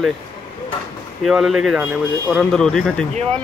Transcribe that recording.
ये वाले लेके जाने मुझे। और अंदर हो रही कटिंग।